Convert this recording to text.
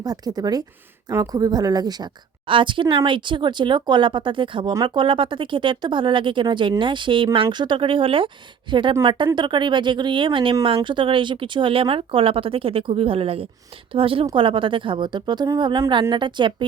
ভাত খেতে পারি, আমার খুবই ভালো লাগে শাক। আজকে না আমার ইচ্ছে করছিল কলা পাতাতে খাবো। আমার কলা পাতাতে খেতে এত ভালো লাগে কেন জানি না। সেই মাংস তরকারি হলে, সেটা মাটন তরকারি বা যেগুলো ইয়ে মানে মাংস তরকারি এইসব কিছু হলে আমার কলা পাতাতে খেতে খুবই ভালো লাগে। তো ভাবছিলাম কলা পাতাতে খাবো। তো প্রথমে ভাবলাম রান্নাটা চেপে।